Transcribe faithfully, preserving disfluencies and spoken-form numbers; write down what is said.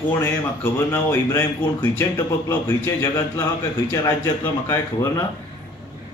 कोण हे म्हाका खबर ना. हो इब्राहीम कोण, खंयच्यान टपकलो, खंयच्या जगांतलो आहा काय खंयच्या राज्यांतलो, म्हाका कांय खबर ना.